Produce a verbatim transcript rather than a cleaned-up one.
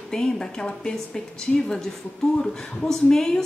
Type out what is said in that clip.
Tem daquela perspectiva de futuro, os meios.